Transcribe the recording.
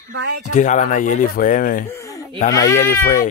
Quizá la Nayeli fue, me. La Nayeli fue.